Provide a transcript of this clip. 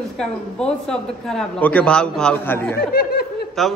उसका बहुत शब्द खराब लगता। ओके, भाव भाव खा लिया तब।